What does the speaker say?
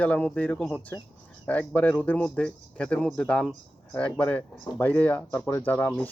জেলার মধ্যে এরকম হচ্ছে, একবারে রোদের মধ্যে ক্ষেতের মধ্যে ধান একবারে বাইরে, তারপরে যারা।